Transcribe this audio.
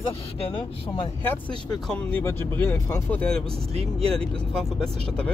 Dieser Stelle schon mal herzlich willkommen, lieber Jibril in Frankfurt. Ja, du wirst es lieben. Jeder liebt es in Frankfurt, beste Stadt der Welt.